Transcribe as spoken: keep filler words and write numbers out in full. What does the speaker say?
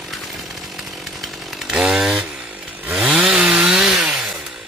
(no speech)